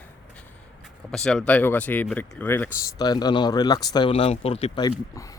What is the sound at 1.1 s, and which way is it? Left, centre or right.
Speech, centre.